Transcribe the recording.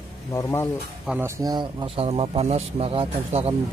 Normal panasnya, selama panas maka termostat akan.